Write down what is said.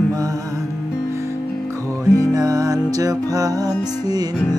มาน คอยนานจะผ่านสิ้น